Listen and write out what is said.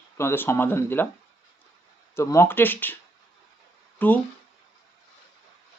তোমাদের সমাধান দিলাম। তো মক টেস্ট 2।